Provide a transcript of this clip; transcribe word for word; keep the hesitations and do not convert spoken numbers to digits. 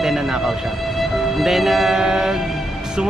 Then nanakaw siya. And then, uh,